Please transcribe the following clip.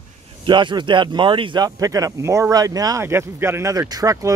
Joshua's dad, Marty's out picking up more right now. I guess we've got another truckload.